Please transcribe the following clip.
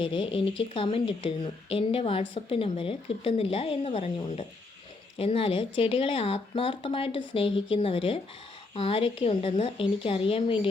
എനിക്ക് കമന്റ് ഇട്ടിരുന്നു, എന്റെ വാട്സപ്പ് നമ്പർ കിട്ടുന്നില്ല എന്ന് പറഞ്ഞുകൊണ്ട്. എന്നാൽ ചെടികളെ ആത്മാർത്ഥമായിട്ട് സ്നേഹിക്കുന്നവർ ആരൊക്കെയുണ്ടെന്ന് എനിക്കറിയാൻ വേണ്ടി.